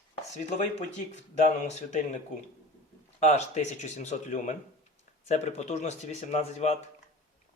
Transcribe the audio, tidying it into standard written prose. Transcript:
Світловий потік в даному світильнику аж 1700 люмен. Це при потужності 18 Вт.